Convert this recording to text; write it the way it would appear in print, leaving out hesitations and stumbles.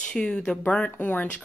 To the burnt orange.